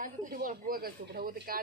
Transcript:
तो बुआ का बुढ़ऊ तो का।